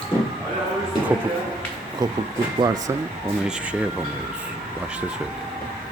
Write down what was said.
Kopukluk varsa ona hiçbir şey yapamıyoruz. Başta söyledim.